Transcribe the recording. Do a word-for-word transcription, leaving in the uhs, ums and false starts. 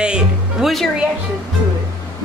What was your reaction to it?